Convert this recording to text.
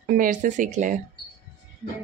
मेरे से सीख ले।